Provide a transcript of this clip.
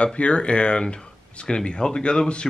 Up here, and it's going to be held together with super.